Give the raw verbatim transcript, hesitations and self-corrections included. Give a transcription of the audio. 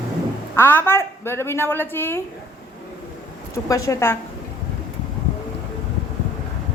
আবার বেরোবি না বলেছি, চুপ করে শুয়ে থাক।